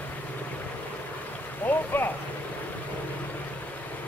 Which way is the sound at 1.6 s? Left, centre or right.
Left.